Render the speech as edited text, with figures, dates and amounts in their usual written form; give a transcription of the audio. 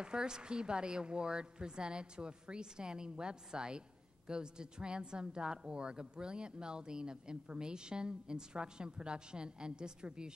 The first Peabody Award presented to a freestanding website goes to Transom.org, a brilliant melding of information, instruction, production, and distribution.